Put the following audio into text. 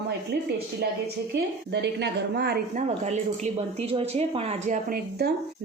એટલી ટેસ્ટી લાગે છે કે દરેકના ઘરમાં આ રીતના વઘારેલી રોટલી બનતી જ હોય છે, પણ આજે આપણે એકદમ